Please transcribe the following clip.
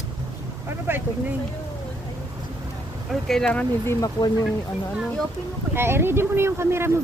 Ano ba ito, Ning? Ay, kailangan hindi makuha yung ano-ano. I-open mo ko. Ah, i-ready mo na yung camera mo.